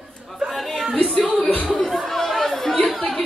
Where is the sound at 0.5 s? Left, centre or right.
Centre.